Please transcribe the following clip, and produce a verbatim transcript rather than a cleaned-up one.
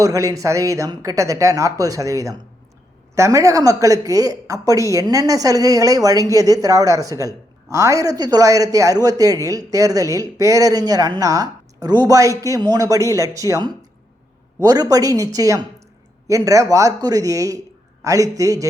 அவர்களின் சதவீதம் கிட்டத்தட்ட நாற்பது சதவீதம். தமிழக மக்களுக்கு அப்படி என்னென்ன சலுகைகளை வழங்கியது திராவிட அரசுகள்? ஆயிரத்தி தொள்ளாயிரத்தி அறுபத்தேழில் தேர்தலில் பேரறிஞர் அண்ணா ரூபாய்க்கு மூணு படி லட்சியம், ஒரு படி நிச்சயம் என்ற வாக்குறுதியை அளித்து.